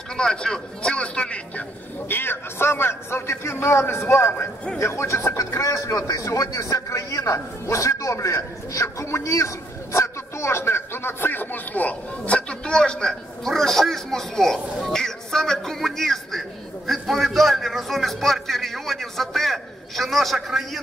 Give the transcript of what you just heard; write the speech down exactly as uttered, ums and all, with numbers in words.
Націю ціле століття. І саме завдяки нам із вами, я хочу це підкреслювати, сьогодні вся країна усвідомлює, що комунізм – це тотожне до нацизму зло, це тотожне до рашизму зло. І саме комуністи відповідальні разом із партією регіонів за те, що наша країна